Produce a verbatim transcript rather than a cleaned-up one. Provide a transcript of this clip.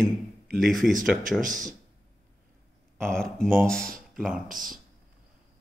Leafy structures are moss plants.